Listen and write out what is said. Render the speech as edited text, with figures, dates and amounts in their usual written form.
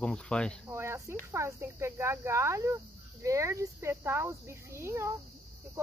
Como que faz? Ó, é assim que faz, tem que pegar galho verde, espetar os bifinhos, ó, e